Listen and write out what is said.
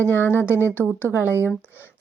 ഞാനതിനെ തൂത്തുകളയും.